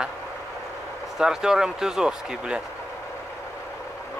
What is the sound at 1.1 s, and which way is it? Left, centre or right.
Speech, centre.